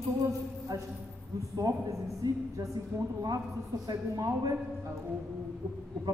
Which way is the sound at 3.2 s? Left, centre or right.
Right.